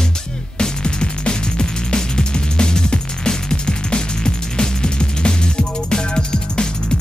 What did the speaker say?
Low pass.